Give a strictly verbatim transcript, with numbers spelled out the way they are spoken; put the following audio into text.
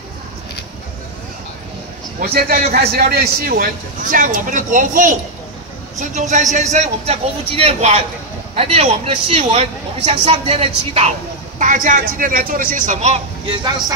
我现在又开始要练戏文，像我们的国父孙中山先生，我们在国父纪念馆来念我们的戏文，我们向上天来祈祷，大家今天来做了些什么，也让上。